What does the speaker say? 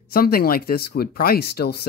Something like this would probably still sell.